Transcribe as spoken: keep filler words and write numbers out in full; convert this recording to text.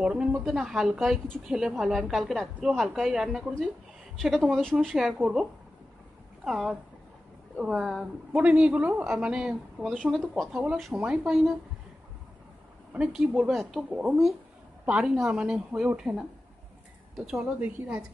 গরমের মধ্যে না হালকাই কিছু খেলে ভালো। আমি কালকে রাত্রেও হালকাই রান্না করেছি, সেটা তোমাদের সঙ্গে শেয়ার করব। আর করে নিয়ে এগুলো, মানে তোমাদের সঙ্গে তো কথা বলার সময় পাই না, মানে কি বলবো, এত গরমে পারি না, মানে হয়ে ওঠে না। তো চলো দেখি আজকে।